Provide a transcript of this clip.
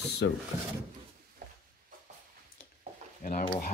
Soak. And I will